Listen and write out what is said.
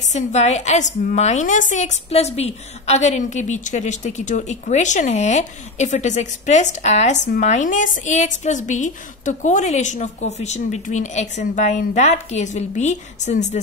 X and y as minus ax plus b, अगर इनके बीच के रिश्ते की जो equation है, if it is expressed as minus ax plus b, तो correlation of coefficient between x and y in that case will be, since this